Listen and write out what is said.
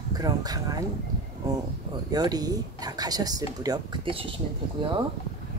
그런 강한 열이 다 가셨을 무렵 그때 주시면 되고요.